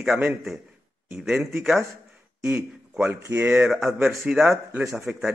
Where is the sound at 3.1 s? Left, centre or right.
Right.